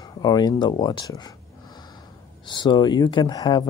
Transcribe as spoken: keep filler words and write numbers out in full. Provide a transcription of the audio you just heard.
or in the water. So you can have